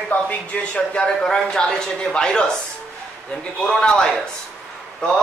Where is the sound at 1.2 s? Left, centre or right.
Centre.